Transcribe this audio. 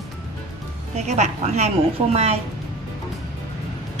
Đây các bạn, khoảng 2 muỗng phô mai.